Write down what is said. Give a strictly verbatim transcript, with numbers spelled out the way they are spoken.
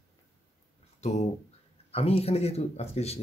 তো আমি এখানে যেহেতু আজকে।